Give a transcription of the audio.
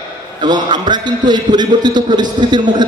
এবং আমরা কিন্তু এই পরিবর্তিত পরিস্থিতির মুখে।